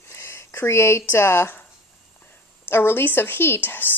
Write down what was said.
create a release of heat.